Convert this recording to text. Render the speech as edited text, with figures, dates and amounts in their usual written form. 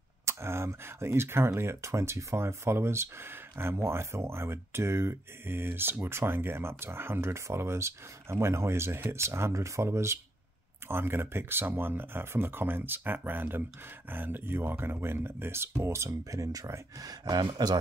I think he's currently at 25 followers, and what I thought I would do is we'll try and get him up to 100 followers, and when Hoyzer hits 100 followers, I'm going to pick someone from the comments at random, and you are going to win this awesome pinning tray. As I